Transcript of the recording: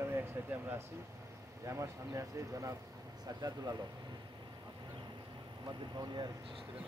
এক সাইডে আমরা আছি, যে আমার সামনে আছে জনাব সাজ্জাদুল আলম, আমাদের বাউনিয়ার বিশিষ্ট।